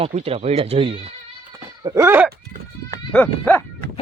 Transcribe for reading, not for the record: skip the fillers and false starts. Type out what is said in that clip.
કૂતરા ભૈડા જોઈ લ્યો.